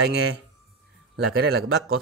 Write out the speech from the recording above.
Tai nghe là cái này là các bác có.